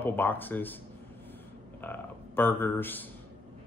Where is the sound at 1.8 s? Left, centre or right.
Centre.